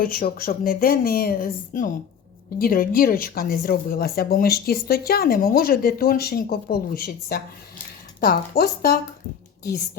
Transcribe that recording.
Щоб ніде не, ну, дірочка не зробилася, бо ми ж тісто тянемо, може, де тоншенько получиться. Так, ось так тісто.